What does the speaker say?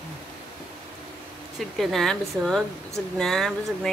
Busog ka na? Busog? Busog na? Busog na.